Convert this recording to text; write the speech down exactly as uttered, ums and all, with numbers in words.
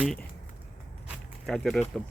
การเจริญเติบ